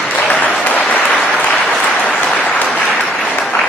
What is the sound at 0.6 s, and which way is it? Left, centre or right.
Applause, left.